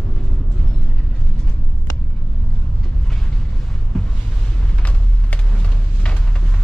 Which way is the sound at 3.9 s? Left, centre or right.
Centre.